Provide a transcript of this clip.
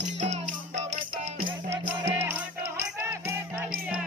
ନନ୍ଦ ବେଟା। ଯେତେ କରେ ହଟ ହଟ ସେ କାଲିଆ।